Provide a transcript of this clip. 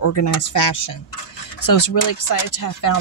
Organized fashion. So I was really excited to have found